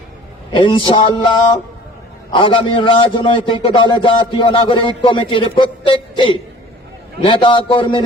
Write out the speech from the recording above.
ইনশাআল্লাহ আগামী রাজনৈতিক দলে জাতীয় নাগরিক কমিটির প্রত্যেকটি নেতা কর্মীর।